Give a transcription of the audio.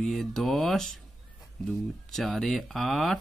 10, 2 4 8।